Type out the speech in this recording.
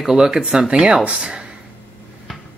A look at something else.